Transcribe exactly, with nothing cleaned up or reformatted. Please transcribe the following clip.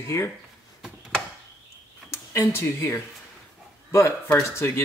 Here and two here. But first, to get